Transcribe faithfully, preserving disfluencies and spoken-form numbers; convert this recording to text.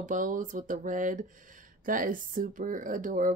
Bows with the red. That is super adorable.